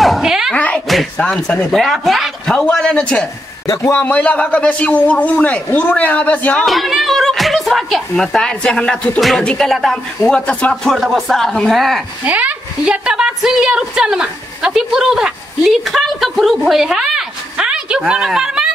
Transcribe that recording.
हे शान सने ठौआ लेने छे। देखू अहाँ महिला भा के बेसी उरू नहीं, उरू नहीं अहाँ बेसी। हां नहीं उरू पुरुष भा के मतार से हमरा थुतुलोजी के लता हम वो चश्मा फोड़ देबो सार हम। हैं हे एकटा बात सुन लिया रूपचनमा, कथी प्रूफ है? लिखल के प्रूफ होय है। हां कि कोनो प्रमाण।